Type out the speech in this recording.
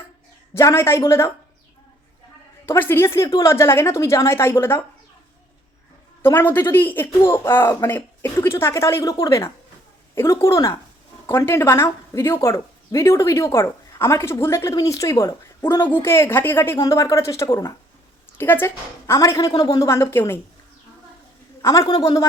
যা নয় তাই বলে দাও। তোমার সিরিয়াসলি একটুও লজ্জা লাগে না? তুমি যা নয় তাই বলে দাও। তোমার মধ্যে যদি একটু মানে একটু কিছু থাকে তাহলে এগুলো করবে না, এগুলো করো না। কন্টেন্ট বানাও, ভিডিও করো, video two video করো। আমার কিছু ভুল দেখলে তুমি নিশ্চয়ই বলো। পুরোনো গুকে ঘাটিয়ে ঘাটিয়ে গন্ধ বার করার চেষ্টা করো না, ঠিক আছে? আমার এখানে কোনো বন্ধু বান্ধব কেউ নেই, আমার কোনো বন্ধু।